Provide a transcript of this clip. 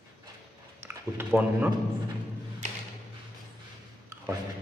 উৎপন্ন হয়।